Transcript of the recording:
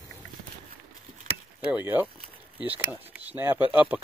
There we go. You just kind of snap it up a